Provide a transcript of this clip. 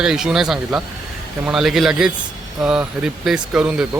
काही इश्यू नाही सांगितला. ते म्हणाले की लगेच रिप्लेस करून देतो.